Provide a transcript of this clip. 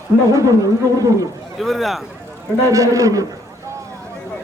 இந்த கொடுத்து விடுங்க, இங்க கொடுத்து விடுங்க. இவர்தான். 2500.